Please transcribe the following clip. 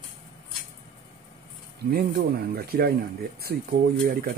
面倒なんが嫌いなんで、ついこういうやり方。